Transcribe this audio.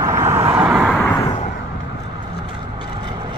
(no speech)